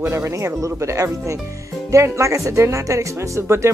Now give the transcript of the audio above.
Whatever, and they have a little bit of everything. They're, like I said, they're not that expensive, but they're